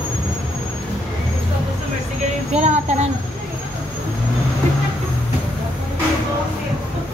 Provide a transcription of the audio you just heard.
Pira nga tanan?